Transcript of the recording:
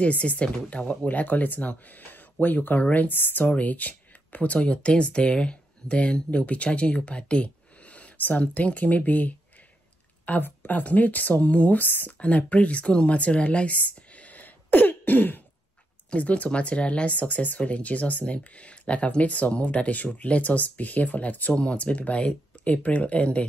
A system that, what will I call it now, where you can rent storage, put all your things there, then they'll be charging you per day. So I'm thinking maybe I've made some moves and I pray it's going to materialize. It's going to materialize successfully in Jesus' name. Like I've made some move that they should let us be here for like 2 months, maybe by April ending.